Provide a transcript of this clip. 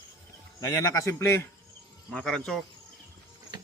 Ganyan lang kasimple, mga karancho.